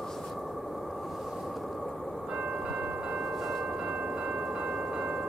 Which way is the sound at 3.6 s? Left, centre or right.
Right.